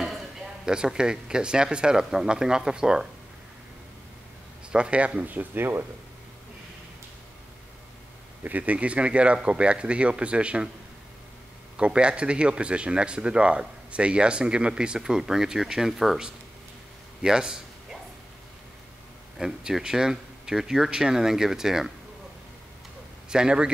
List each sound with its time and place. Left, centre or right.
0.7 s speech: centre
4.7 s speech: centre; by 5.9 s right
8.5 s speech: right
11.7 s speech: centre
19.3 s speech: centre
23.3 s speech: centre